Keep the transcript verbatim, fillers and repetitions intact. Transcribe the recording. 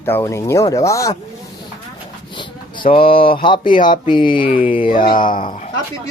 Taon ninyo, di ba? So, happy, happy ah, Happy.